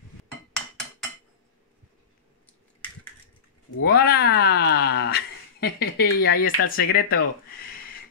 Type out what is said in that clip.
¡Voilà! Ahí está el secreto.